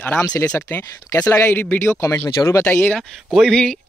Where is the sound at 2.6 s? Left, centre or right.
Left.